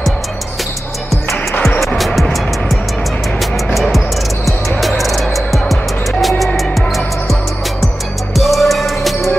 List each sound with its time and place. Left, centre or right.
2.0 s music: centre
8.4 s music: centre